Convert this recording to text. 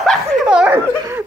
A ver.